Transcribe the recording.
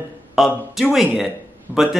Of doing it, but then